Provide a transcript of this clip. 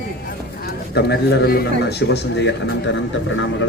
ತಮ್ಮೆಲ್ಲರಲ್ಲೂ ನನ್ನ ಶುಭ ಸಂಜೆಯ ಅನಂತ ಅನಂತ ಪ್ರಣಾಮಗಳು.